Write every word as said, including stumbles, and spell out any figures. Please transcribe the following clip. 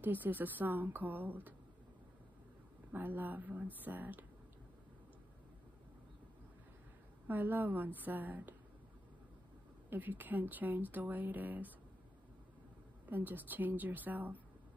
This is a song called My Love Once Said. My love once said, if you can't change the way it is, then just change yourself.